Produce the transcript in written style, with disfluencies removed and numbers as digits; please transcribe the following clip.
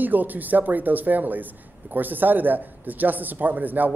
To separate those families. The courts decided that. The Justice Department is now